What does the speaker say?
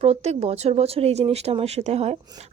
প্রত্যেক বছর বছর এই জিনিসটা আমার সাথে হয়।